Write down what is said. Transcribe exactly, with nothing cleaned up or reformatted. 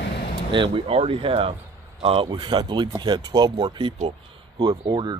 And we already have, uh, we, I believe we had twelve more people who have ordered.